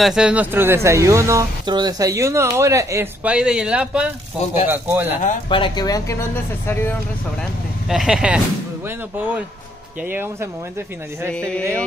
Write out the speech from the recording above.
Ese es nuestro desayuno. Nuestro desayuno ahora es pay de Yelapa con Coca-Cola. Para que vean que no es necesario ir a un restaurante. Pues bueno, Paul, ya llegamos al momento de finalizar este video.